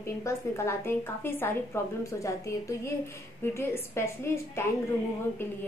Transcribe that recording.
Pimples निकल आते हैं, काफ़ी सारी प्रॉब्लम्स हो जाती है। तो ये video specially tan remover के लिए।